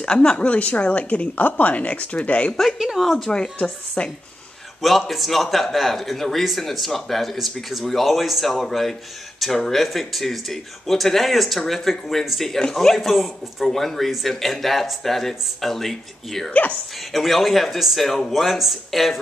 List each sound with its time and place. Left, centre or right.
0.0 s a woman's voice: centre
2.5 s speech: centre
3.3 s a woman's voice: left
4.8 s speech: centre